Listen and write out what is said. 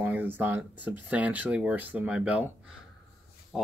Long as it's not substantially worse than my bill.